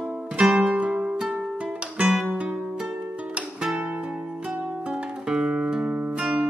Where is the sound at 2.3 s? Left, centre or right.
Centre.